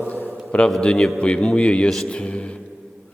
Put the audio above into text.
Prawdy nie pojmuje, jest.